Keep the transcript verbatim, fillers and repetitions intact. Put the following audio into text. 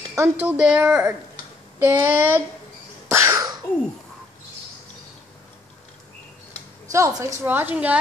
Until they're dead. Ooh. So, thanks for watching, guys.